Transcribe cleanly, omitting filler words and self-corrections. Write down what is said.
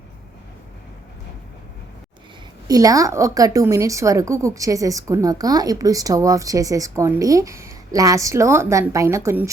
ఇలా ఒక 2 మినిట్స్ వరకు కుక్ చేసేసుకున్నాక ఇప్పుడు స్టవ్ ఆఫ్ చేసేసుకోండి. లాస్ట్లో దానిపైన కొంచెం.